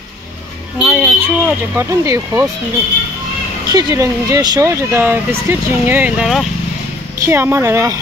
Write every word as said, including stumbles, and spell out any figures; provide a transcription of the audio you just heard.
나야 추워지 버튼디 고순도 키질은 이제 쇼지다 비스킷 중에 인다라 키 아마라라.